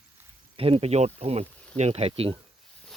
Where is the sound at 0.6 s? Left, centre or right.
Right.